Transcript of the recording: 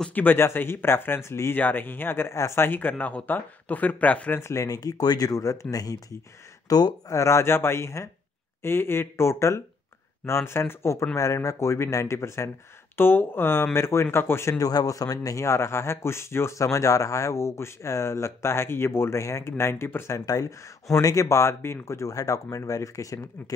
उसकी वजह से ही प्रेफरेंस ली जा रही हैं। अगर ऐसा ही करना होता तो फिर प्रेफरेंस लेने की कोई ज़रूरत नहीं थी। तो राजाबाई हैं, a total nonsense open merit में कोई भी 90%। तो मेरे को इनका क्वेश्चन जो है वो समझ नहीं आ रहा है। कुछ जो समझ आ रहा है वो कुछ लगता है कि ये बोल रहे हैं कि 90 परसेंटाइल होने के बाद भी इनको जो है डॉक्यूमेंट वेरिफिकेशन के।